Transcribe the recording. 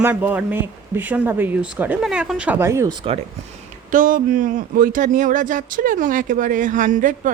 আমার বর মেয়ে ভীষণভাবে ইউজ করে, মানে এখন সবাই ইউজ করে। তো ওইটা নিয়ে ওরা যাচ্ছিলো এবং একেবারে 100।